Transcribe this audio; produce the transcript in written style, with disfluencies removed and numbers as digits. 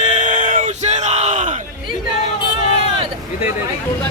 Shiv Sena.